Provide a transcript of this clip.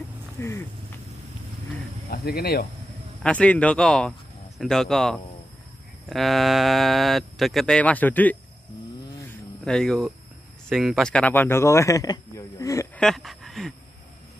Asli kene yo. Asli Ndoko. Ndoko. Dekete Mas Dodi. Lah iku sing pas karnaval Ndoko wae. Iya.